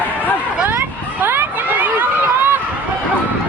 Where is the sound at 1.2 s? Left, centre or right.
Right.